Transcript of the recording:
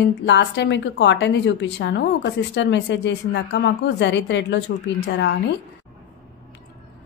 Last time మీకు కాటన్ది చూపించాను. ఒక సిస్టర్ మెసేజ్ చేసింది, అక్క మాకు జరీ థ్రెడ్లో చూపించారా అని.